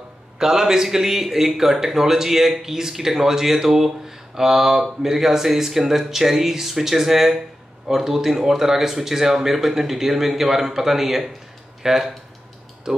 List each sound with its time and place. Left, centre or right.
0.4 s speech: centre